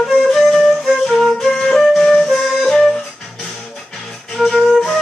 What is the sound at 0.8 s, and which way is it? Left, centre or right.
Flute, centre.